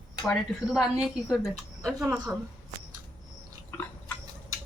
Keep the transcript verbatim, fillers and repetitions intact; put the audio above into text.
পরে একটু শুধু ভাত নিয়ে কি করবে? ওই সময় খাবো।